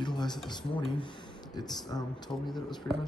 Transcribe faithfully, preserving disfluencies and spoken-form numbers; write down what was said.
Utilize it this morning. It's um, told me that it was pretty much.